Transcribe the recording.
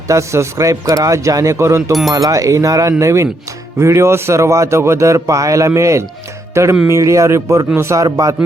आता सबस्क्राईब करा, जेणेकरून तुम्हाला येणारा नवीन व्हिडिओ सर्वात अगोदर पाहायला मिळेल. तर मीडिया रिपोर्टनुसार बातमी.